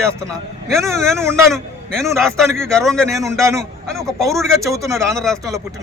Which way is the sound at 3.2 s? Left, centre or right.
Centre.